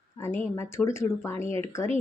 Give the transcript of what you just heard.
અને એમાં થોડું થોડું પાણી એડ કરી.